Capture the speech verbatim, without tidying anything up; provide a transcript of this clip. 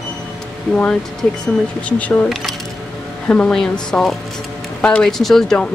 If you wanted to take some with your chinchillas. Himalayan salt. By the way, chinchillas don't